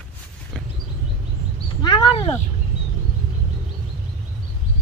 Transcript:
Ngalor lho.